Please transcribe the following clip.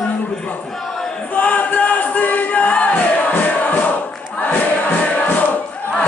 Любить батл. Ватра Ждиня!